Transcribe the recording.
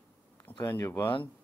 Phen Yuban.